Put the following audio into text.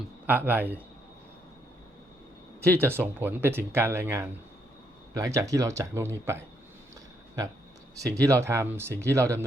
อะไร ที่จะส่งผลไปถึงการรายงาน หลังจากที่เราจากโลกนี้ไป นะครับสิ่งที่เราทำสิ่งที่เราดำเนิน